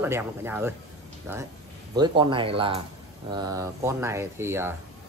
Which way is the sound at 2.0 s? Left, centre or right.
Centre.